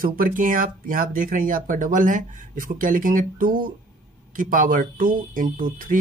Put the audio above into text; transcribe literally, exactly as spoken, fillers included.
ऊपर किए हैं आप, यहाँ आप देख रहे हैं ये आपका डबल है, इसको क्या लिखेंगे, टू की power two into three.